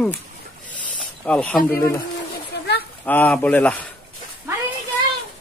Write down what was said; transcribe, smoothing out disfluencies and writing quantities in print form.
Alhamdulillah. Ah, bolehlah. Mari nih, geng.